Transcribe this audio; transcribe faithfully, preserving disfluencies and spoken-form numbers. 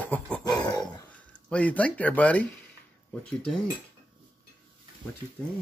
What do you think there, buddy? What you think? What you think?